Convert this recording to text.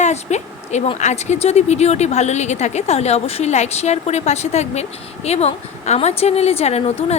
আসবে। এবং আজকের যদি ভিডিওটি ভালো লেগে থাকে তাহলে অবশ্যই লাইক শেয়ার করে পাশে থাকবেন এবং আমার চ্যানেলে যারা নতুন।